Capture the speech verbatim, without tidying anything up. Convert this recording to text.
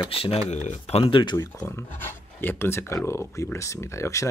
역시나 그 번들 조이콘 예쁜 색깔로 구입을 했습니다. 역시나.